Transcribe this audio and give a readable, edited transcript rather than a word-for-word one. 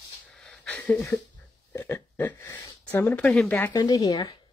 So I'm going to put him back under here.